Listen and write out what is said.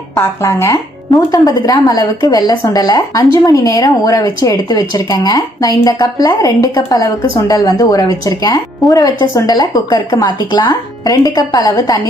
பார்க்கலாங்க. 150 கிராம் அளவுக்கு வெள்ளை சுண்டலை 5 மணி நேரம் ஊற வச்சு எடுத்து வச்சிருக்கேங்க. நான் இந்த கப்ல 2 கப் அளவுக்கு சுண்டல் வந்து ஊற வச்சிருக்கேன். ஊற வச்ச சுண்டலை குக்கருக்கு மாத்திக்கலாம். 2 கப் அளவு தண்ணி.